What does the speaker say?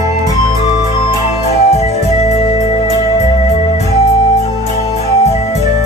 (no speech)